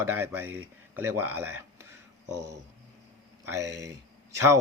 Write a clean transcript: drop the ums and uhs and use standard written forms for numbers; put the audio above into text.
ได้ไปก็เรียกว่าอะไร โอ้ ไป เช่า